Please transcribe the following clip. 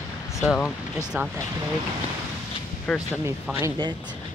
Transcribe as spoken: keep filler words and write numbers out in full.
So it's not that big. First, let me find it.